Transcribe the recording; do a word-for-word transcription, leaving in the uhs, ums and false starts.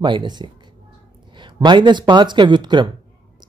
Minus एक। Minus पांच का व्युत्क्रम।